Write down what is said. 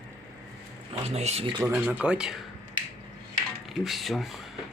Можна і світло вимикати. І все.